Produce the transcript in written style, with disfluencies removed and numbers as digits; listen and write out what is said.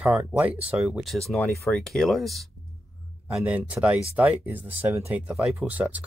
Current weight, so which is 93 kilos. And then today's date is the 17th of April, so that's